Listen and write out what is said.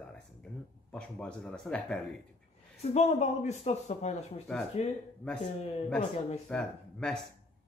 İdarəsində, Baş Mübarizə İdarəsində rəhbərlik edib. Siz bununla bağlı bir statusda paylaşmışdınız ki, ora gəlmək istəyirəm. Bəli, məhz.